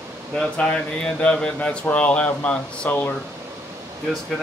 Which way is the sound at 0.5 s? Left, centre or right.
Centre.